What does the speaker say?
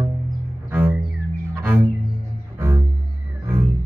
(no speech)